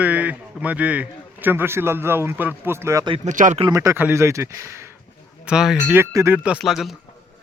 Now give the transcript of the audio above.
म्हणजे चंद्रशिलाला जाऊन परत पोचलोय. आता इथनं 4 किलोमीटर खाली जायचे, 1 ते 1.5 तास लागेल.